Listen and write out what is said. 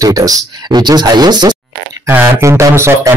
Status, which is highest. And in terms of